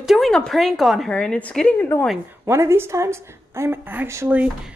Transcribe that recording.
Doing a prank on her and it's getting annoying. One of these times, I'm actually